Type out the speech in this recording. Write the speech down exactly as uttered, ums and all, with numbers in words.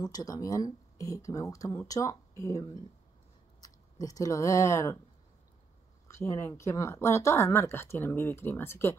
Mucho también, eh, que me gusta mucho, eh, de Estée Lauder, tienen, ¿quién más? Bueno, todas las marcas tienen B B Cream, así que.